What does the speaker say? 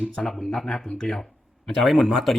สำหรับหมุนน็อตนะครับหมุนเกลียว มันจะเอาไว้หมุนน็อตตัวนี้